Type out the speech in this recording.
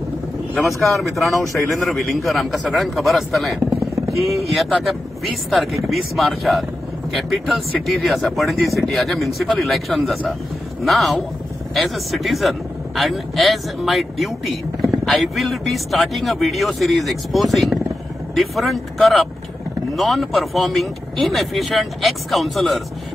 नमस्कार मित्रांनो, शैलेंद्र वेलिंगकर. आमकां सगळ्यांक खबर आसतलें की येता त्या 20 तारखेक, 20 मार्चाक कॅपिटल सिटी जी आसा, पणजी सिटी, हाजे म्युनिसिपल इलेक्शन आसा. Now as a citizen and as my duty, I will be starting a video series exposing different corrupt, non performing, inefficient ex councillors.